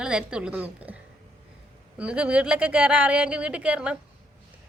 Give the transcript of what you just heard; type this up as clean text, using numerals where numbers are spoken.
തരത്തുള്ളൂ നിങ്ങൾക്ക്. നിങ്ങൾക്ക് വീട്ടിലൊക്കെ കയറാൻ അറിയാമെങ്കിൽ വീട്ടിൽ കയറണം.